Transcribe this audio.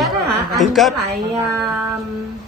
Hả? Tứ kết. Lại.